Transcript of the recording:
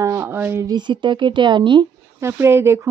ওই রিসিপ্টটা কেটে আনি। তারপরে এই দেখুন।